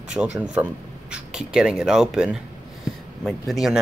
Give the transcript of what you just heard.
Children from keep getting it open. My video now.